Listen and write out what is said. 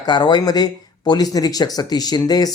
कारवाईमध्ये पोलीस निरीक्षक सतीश शिंदे.